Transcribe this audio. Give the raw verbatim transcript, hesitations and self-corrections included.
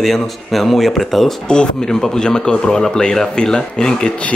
Medianos, me dan muy apretados. Uf, miren, papus, ya me acabo de probar la playera Fila. Miren qué chida.